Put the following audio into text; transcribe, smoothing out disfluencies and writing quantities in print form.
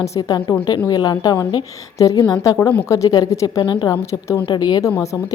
అని సీత అంటూ ఉంటే నువ్వు ఇలా అంటావండి, జరిగిందంతా కూడా ముఖర్జీ గారికి చెప్పానని రాము చెప్తూ ఉంటాడు. ఏదో మా సుమతి.